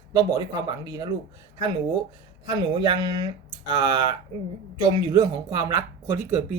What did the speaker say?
ต้องบอกด้วยความหวังดีนะลูก ถ้าหนูยัง จมอยู่เรื่องของความรักคนที่เกิดปี